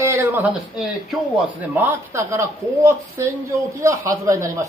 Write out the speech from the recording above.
レグマさんです。今日はですね、マキタから高圧洗浄機が発売になりまし